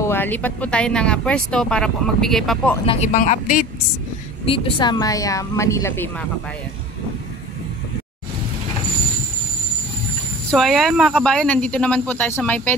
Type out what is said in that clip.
Lipat po tayo ng pwesto para po magbigay pa po ng ibang updates dito sa may Manila Bay, mga kabayan. So ayan mga kabayan, nandito naman po tayo sa may